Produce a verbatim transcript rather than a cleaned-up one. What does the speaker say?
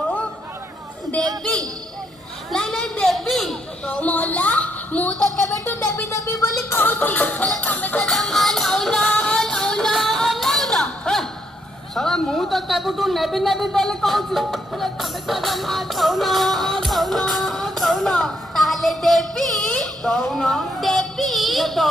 ଦେବି? ନାଇଁ ନାଇଁ, ଦେବି ମଲା। ମୁଁ ତ କେବେଠୁ ଦେବି ଦେବି ବୋଲି କହୁଛି, ହେଲେ ତମେ ତ ଜମା ନଉନ ନଉନ ନଉନ। ଶଳା, ମୁଁ ତ କେବେଠୁ ନେବି ନେବି ବୋଲି କହୁଛି, ହେଲେ ତମେ ତ ଜମା ଦଉନ ଦଉନ ଦଉନ। ତାହେଲେ ଦେବି? ଦଉନ। ଦେବି।